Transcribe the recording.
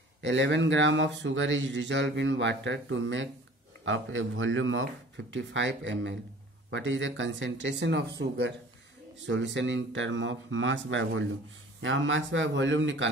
11 gram of sugar is dissolved in water to make up a volume of 55 ml. What is the concentration of sugar solution in term of mass by volume? यहाँ mass by volume निकालना।